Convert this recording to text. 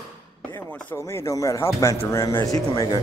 Dan once told me it don't matter how bent the rim is, he can make a